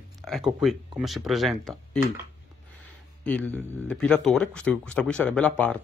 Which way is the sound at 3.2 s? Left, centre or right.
Centre.